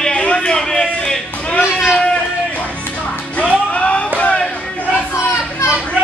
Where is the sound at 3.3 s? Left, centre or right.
Left.